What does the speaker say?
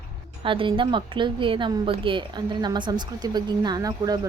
ಆದ್ದರಿಂದ ಮಕ್ಕಳಿಗೆ ನಮ್ಮ ಬಗ್ಗೆ, ಅಂದರೆ ನಮ್ಮ ಸಂಸ್ಕೃತಿ ಬಗ್ಗೆ ಜ್ಞಾನ ಕೂಡ.